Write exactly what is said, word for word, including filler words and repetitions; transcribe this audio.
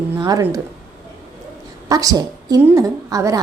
തിന്നാറുണ്ട്. പക്ഷേ ഇന്ന് അവർ.